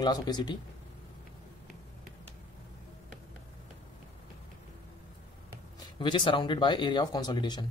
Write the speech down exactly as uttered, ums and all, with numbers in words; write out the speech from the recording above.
Glass opacity which is surrounded by area of consolidation.